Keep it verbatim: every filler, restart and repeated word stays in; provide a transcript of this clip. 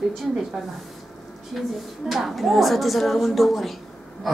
cincizeci, pardon. cincizeci. Da. Păi lăsate să rămân două ore.